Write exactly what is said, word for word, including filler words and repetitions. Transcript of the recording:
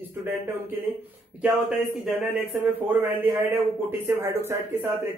Student है उनके लिए। क्या होता है इसकी जनरल रिएक्शन में फॉर्मल्डिहाइड है वो पोटेशियम हाइड्रोक्साइड के साथ।